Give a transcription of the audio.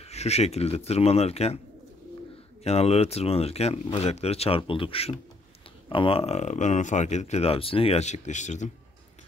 Şu şekilde tırmanırken, kenarlara tırmanırken bacakları çarpıldı kuşun. Ama ben onu fark edip tedavisini gerçekleştirdim.